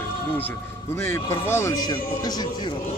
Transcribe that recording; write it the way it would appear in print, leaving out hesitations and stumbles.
Дуже. Вони її порвали вщент. Покажи, Іра.